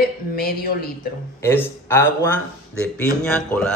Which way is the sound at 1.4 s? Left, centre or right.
Centre.